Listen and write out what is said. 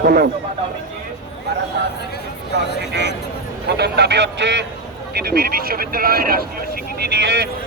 প্রথম দাবি হচ্ছে তিতুমীর বিশ্ববিদ্যালয় রাষ্ট্রীয় স্বীকৃতি দিয়ে।